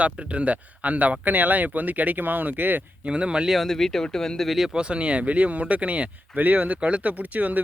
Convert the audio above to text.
சாப்பிட்டுட்டு இருந்த அந்த வக்கனையெல்லாம் இப்போ வந்து கிடைக்குமா உனக்கு? நீ வந்து மல்லியை வந்து வீட்டை விட்டு வந்து வெளியே போக சொன்னியே, வெளியே முடக்குனியே, வெளியே வந்து கழுத்தை பிடிச்சி வந்து.